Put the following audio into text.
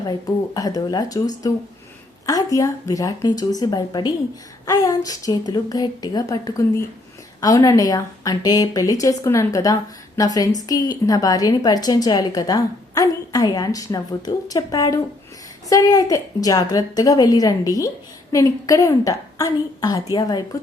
వైపు అదోలా చూస్తూ. ఆద్య విరాట్ని చూసి భయపడి అయాన్ష్ చేతులు గట్టిగా పట్టుకుంది. అవునన్నయ్య, అంటే పెళ్లి చేసుకున్నాను కదా, నా ఫ్రెండ్స్కి నా భార్యని పరిచయం చేయాలి కదా అని అయాన్ష్ నవ్వుతూ చెప్పాడు. సరే అయితే జాగ్రత్తగా వెళ్ళిరండి, నేను ఇక్కడే ఉంటా అని ఆద్య వైపు.